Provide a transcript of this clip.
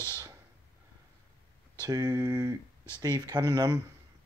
To Steve Cunningham.